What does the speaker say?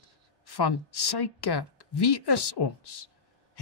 van sy kerk. Wie is ons?